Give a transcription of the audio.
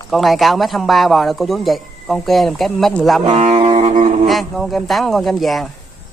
Con này cao 1m23 bò rồi cô chú anh chị. Con kia là cái 1m15 ha, con kem trắng, con kem vàng.